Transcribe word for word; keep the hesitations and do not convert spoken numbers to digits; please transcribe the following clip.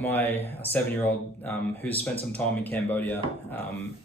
My seven-year-old um, who's spent some time in Cambodia um,